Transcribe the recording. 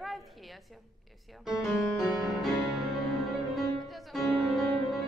Arrived here, you see.